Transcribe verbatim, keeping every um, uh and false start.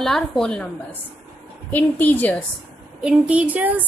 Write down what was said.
Are whole numbers. Integers. Integers.